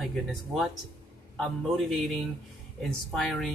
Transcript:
My goodness, what a motivating, inspiring.